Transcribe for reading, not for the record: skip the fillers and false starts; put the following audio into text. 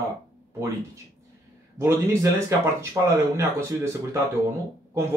Politicii. Volodymyr Zelensky a participat la reuniunea Consiliului de Securitate ONU,